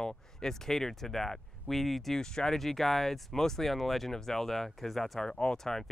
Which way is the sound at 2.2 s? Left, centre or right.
Centre.